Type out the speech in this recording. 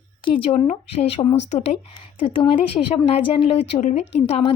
কী জন্য সেই সমস্তটাই। তো তোমাদের সেসব না জানলেও চলবে, কিন্তু আমার।